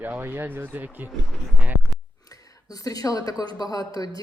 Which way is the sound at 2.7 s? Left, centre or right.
Left.